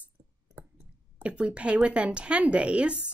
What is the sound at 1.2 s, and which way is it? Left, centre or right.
A woman's voice, centre.